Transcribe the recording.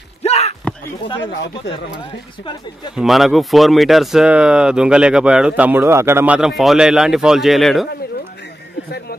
మనకు 4 మీటర్స్ దుంకలేకపోయాడు తమ్ముడు. అక్కడ మాత్రం ఫౌల్ ఎలాంటి ఫౌల్ చేయలేడు.